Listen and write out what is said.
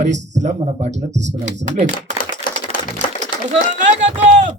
పరిస్థితుల్లో మన పార్టీలో తీసుకునే అవసరం లేదు.